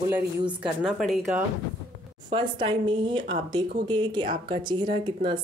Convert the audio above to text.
Regular use करना पड़ेगा। First time में ही आप देखोगे कि आपका चेहरा कितना